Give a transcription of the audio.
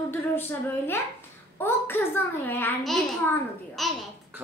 Durdurursa böyle o kazanıyor yani, bir puan alıyor. Evet.